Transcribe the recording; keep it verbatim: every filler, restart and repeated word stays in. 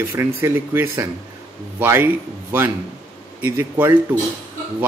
Differential equation y one is equal to.